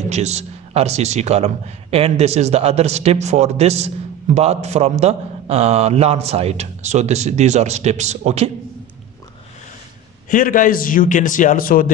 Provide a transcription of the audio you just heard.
Inches RCC column. And this is the other step for this bath from the lawn side. So these are steps. Okay, here guys you can see also.